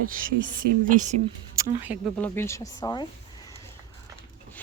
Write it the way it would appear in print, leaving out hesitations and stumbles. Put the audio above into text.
6, 7, 8. Ох, якби було більше, sorry.